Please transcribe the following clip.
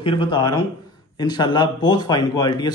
फिर बता रहा हूँ इंशाल्लाह बहुत फाइन क्वालिटी है।